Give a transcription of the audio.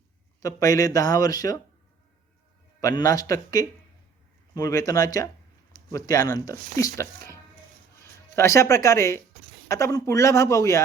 तर पहिले 10 वर्ष 50% मूळ वेतनाच्या व त्यानंतर 30%. तर अशा प्रकारे आता आपण पुढला भाग पाहूया.